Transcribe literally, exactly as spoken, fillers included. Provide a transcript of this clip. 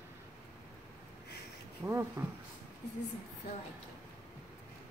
Mm-hmm. This doesn't feel like it.